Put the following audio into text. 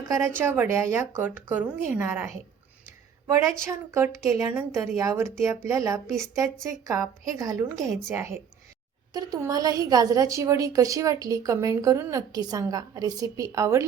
आकाराच्या वड्या या कट करून घेणार आहे. वड्या छान कट केल्यानंतर यावरती आपल्याला पिस्त्याचे काप हे घालून घ्यायचे आहेत. तर तुम्हाला ही गाजराची वडी कशी वाटली कमेंट करून नक्की सांगा. रेसिपी आवडली.